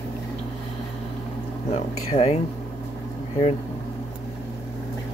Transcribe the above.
Okay, here.